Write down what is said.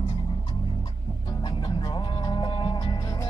อันดำรง